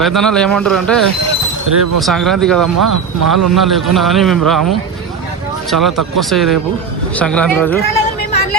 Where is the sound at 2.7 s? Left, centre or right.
Right.